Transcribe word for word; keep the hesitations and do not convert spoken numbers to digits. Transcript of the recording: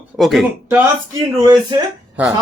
Okay. Touch screen রয়েছে। হ্যাঁ।